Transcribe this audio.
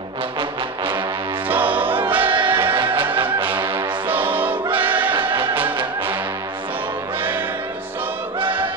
So rare, so rare, so rare, so rare.